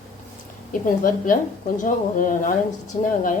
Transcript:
இப்போ இந்த பருப்பில் கொஞ்சம் ஒரு 4-5 சின்ன வெங்காயம்.